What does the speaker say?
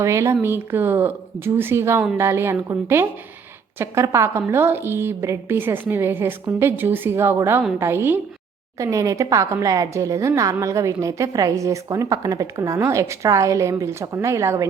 ఒకవేళ మీకు జ్యూసీగా ఉండాలి అనుకుంటే చక్కెర పాకంలో ఈ బ్రెడ్ పీసెస్ని వేసేసుకుంటే జ్యూసీగా కూడా ఉంటాయి. ఇక్కడ నేనైతే పాకంలో యాడ్ చేయలేదు, నార్మల్గా వీటిని అయితే ఫ్రై చేసుకొని పక్కన పెట్టుకున్నాను. ఎక్స్ట్రా ఆయిల్ ఏం పీల్చకుండా ఇలాగ.